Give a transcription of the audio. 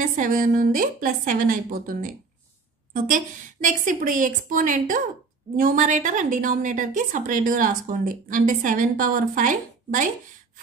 7 ఉంది, ప్లస్ 7 అయిపోతుంది. Okay, next ఇప్పుడు ఈ exponent numerator and డినామినేటర్కి సపరేట్గా రాసుకోండి. అంటే 7 పవర్ 5 బై.